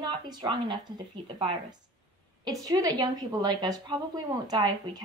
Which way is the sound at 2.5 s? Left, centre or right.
Centre.